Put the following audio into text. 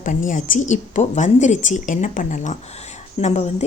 பண்ணியாச்சு. இப்போது வந்துருச்சு. என்ன பண்ணலாம்? நம்ம வந்து